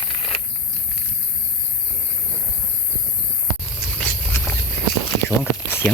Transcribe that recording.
อีกสองครับเสียง